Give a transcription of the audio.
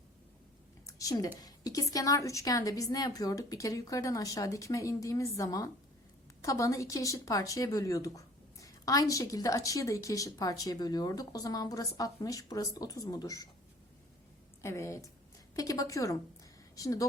Şimdi ikizkenar üçgende biz ne yapıyorduk? Bir kere yukarıdan aşağı dikme indiğimiz zaman tabanı iki eşit parçaya bölüyorduk. Aynı şekilde açıyı da iki eşit parçaya bölüyorduk. O zaman burası 60, burası da 30 mudur? Evet. Peki bakıyorum. Şimdi